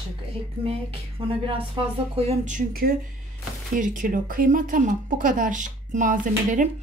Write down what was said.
Ekmek. Buna biraz fazla koyuyorum çünkü 1 kilo kıyma, tamam. Bu kadar malzemelerim.